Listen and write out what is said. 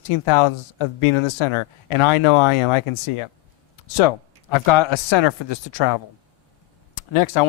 thousandths of being in the center, and I know I am. I can see it. So I've got a center for this to travel. Next, I